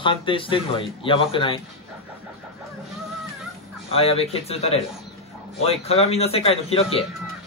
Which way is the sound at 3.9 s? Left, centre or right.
Centre.